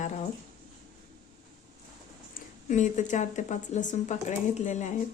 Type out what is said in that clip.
आहोत. मी इथं 4 ते 5 लसूण पाकळ्या घेतलेल्या आहेत.